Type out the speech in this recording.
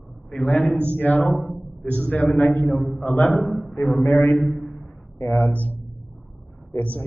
They landed in Seattle. This is them in 1911. They were married, and it's